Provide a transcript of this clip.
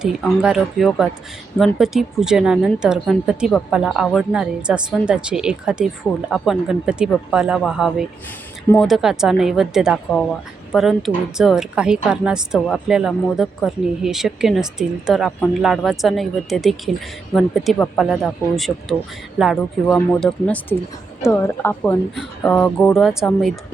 अंगारक योगात गणपती पूजनानंतर गणपती बाप्पाला आवडणारे जास्वंदाचे एखादे फूल आपण गणपती बाप्पाला वाहावे. मोदकाचा नैवेद्य दाखवावा. परंतु जर काही कारणास्तव आपल्याला मोदक करणे हे शक्य नसतील तर आपण लाडवाचा नैवेद्य देखील गणपती बाप्पाला दाखवू शकतो. लाडू किंवा मोदक नसतील तर आपण गोडाचा.